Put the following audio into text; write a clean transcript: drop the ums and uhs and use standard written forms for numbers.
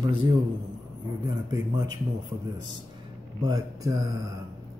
Brazil, you're gonna pay much more for this, but.